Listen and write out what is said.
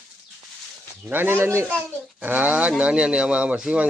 નાની નાની, હા, નાની નાની. આમાં શિવાન.